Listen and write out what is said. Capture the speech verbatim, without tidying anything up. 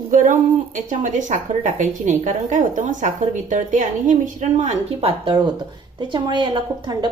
गरम याच्यामध्ये साखर टाकायची नाही, कारण काय होतं मग साखर वितळते आणि हे मिश्रण मग आणखी पातळ होतं. त्याच्यामुळे याला खूप थंड.